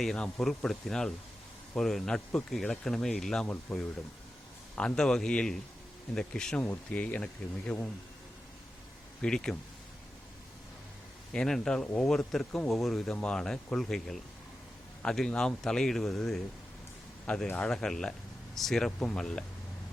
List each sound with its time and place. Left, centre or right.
0.0 s speech: centre
4.7 s a man's voice: centre
4.9 s a man's voice: centre
6.6 s a man's voice: centre
9.2 s a man's voice: centre
11.3 s a man's voice: centre
18.9 s a man's voice: centre